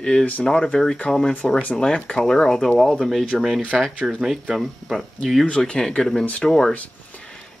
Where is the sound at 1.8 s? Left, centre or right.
Centre.